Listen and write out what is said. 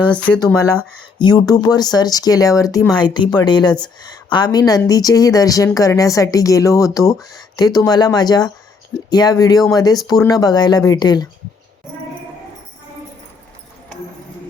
रहस्य तुम्हाला यूट्यूबवर सर्च केल्यावरती माहिती पडेलच. आम्ही नंदीचेही दर्शन करण्यासाठी गेलो होतो, ते तुम्हाला माझ्या या व्हिडिओमध्येच पूर्ण बघायला भेटेल.